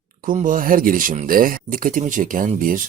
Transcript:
Kumbuk'a her gelişimde dikkatimi çeken bir